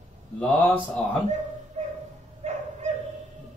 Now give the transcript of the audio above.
Loss on.